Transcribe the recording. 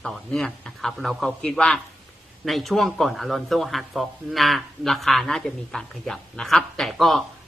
ต่อเนื่องนะครับ เราก็คิดว่า ในช่วงก่อนอลอนโซ hard fork ราคาน่าจะมีการขยับนะครับ แต่ก็